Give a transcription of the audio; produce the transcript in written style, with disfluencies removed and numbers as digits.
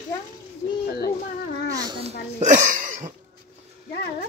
Yang di rumah San Pale. Jalan.